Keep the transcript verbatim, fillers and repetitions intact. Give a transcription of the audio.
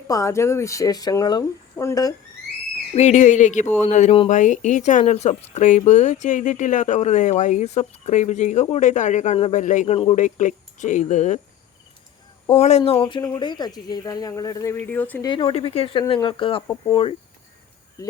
പാചക വിശേഷങ്ങളും ഉണ്ട്. വീഡിയോയിലേക്ക് പോകുന്നതിന് മുമ്പായി ഈ ചാനൽ സബ്സ്ക്രൈബ് ചെയ്തിട്ടില്ലാത്തവർ ദയവായി സബ്സ്ക്രൈബ് ചെയ്യുക. കൂടെ താഴെ കാണുന്ന ബെല്ലൈക്കൺ കൂടെ ക്ലിക്ക് ചെയ്ത് ഓൾ എന്ന ഓപ്ഷൻ കൂടെ ടച്ച് ചെയ്താൽ ഞങ്ങളിടുന്ന വീഡിയോസിന്റെ നോട്ടിഫിക്കേഷൻ നിങ്ങൾക്ക് അപ്പോൾ.